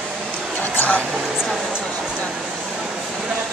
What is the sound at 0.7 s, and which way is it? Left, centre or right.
Music, left.